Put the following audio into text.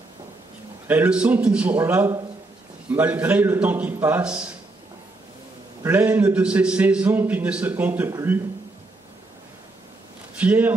Elles sont toujours là, malgré le temps qui passe, pleines de ces saisons qui ne se comptent plus, fières.